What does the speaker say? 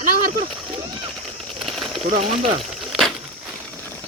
ನಾವು ಕೊಡು. ಕೊಡು ಅಮ್ಮಂದ.